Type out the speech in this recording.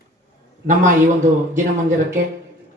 ನಮ್ಮ ಈ ಒಂದು ಜಿನಮಂದಿರಕ್ಕೆ.